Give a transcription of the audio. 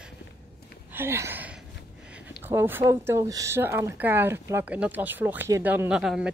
Gewoon foto's aan elkaar plakken en dat als vlogje dan met.